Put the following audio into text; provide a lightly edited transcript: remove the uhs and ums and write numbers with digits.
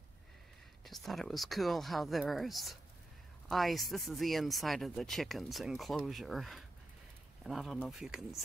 Just thought it was cool how there's ice. This is the inside of the chicken's enclosure. And I don't know if you can